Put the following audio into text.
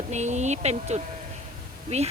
นี้เป็นจุด วิ